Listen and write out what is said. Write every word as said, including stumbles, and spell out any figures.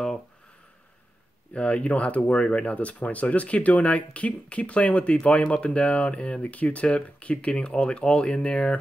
Uh, you don't have to worry right now at this point. So just keep doing that. Keep, keep playing with the volume up and down and the Q-tip. Keep getting all the all in there.